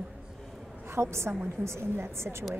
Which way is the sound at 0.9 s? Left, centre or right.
Right.